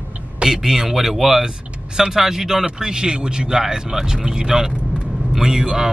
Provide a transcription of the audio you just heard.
It being what it was, sometimes you don't appreciate what you got as much when you don't, when you